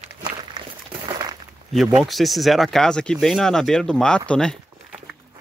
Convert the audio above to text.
E o bom é que vocês fizeram a casa aqui bem na beira do mato, né?